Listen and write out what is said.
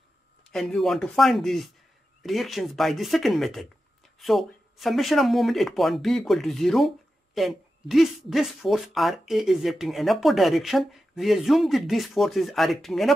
And we want to find these reactions by the second method. So summation of moment at point B equal to 0, and this force RA is acting in upward direction. We assume that these forces are acting in